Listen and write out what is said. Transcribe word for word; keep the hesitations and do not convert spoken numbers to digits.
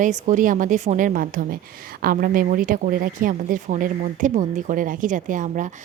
করি আমাদের ফোনের মাধ্যমে। আমরা মেমোরিটা করে রাখি আমাদের ফোনের মধ্যে বন্দি করে রাখি, যাতে আমরা।